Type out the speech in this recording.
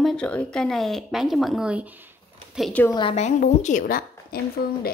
Mét rưỡi, cây này bán cho mọi người. Thị trường là bán 4 triệu đó. Em Phương để.